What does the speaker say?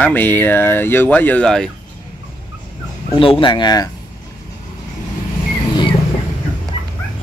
Mì dư quá dư rồi. Uống nu uống nằng à. Gì?